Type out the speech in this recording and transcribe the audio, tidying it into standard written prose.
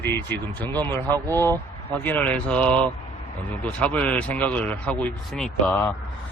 지금 점검을 하고 확인을 해서 어느 정도 잡을 생각을 하고 있으니까.